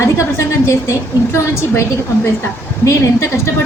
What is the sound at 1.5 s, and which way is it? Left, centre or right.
Speech, left.